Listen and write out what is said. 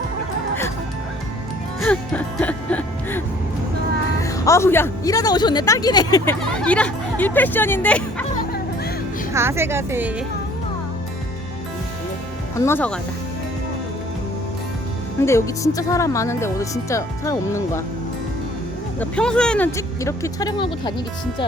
아우, 야, 일하다 오셨네. 딱이네. 일 패션인데. 가세 가세. 건너서 가자. 근데 여기 진짜 사람 많은데 오늘 진짜 사람 없는 거야. 그러니까 평소에는 이렇게 촬영하고 다니기 진짜.